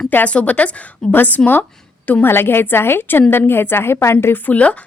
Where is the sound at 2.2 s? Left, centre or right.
Left.